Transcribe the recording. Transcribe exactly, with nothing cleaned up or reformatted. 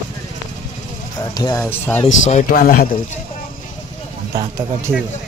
ଏଠି ଶାଢ଼ୀ ଶହେ ଟଙ୍କା ଲେଖା ଦେଉଛି। ଦାନ୍ତ କାଠି।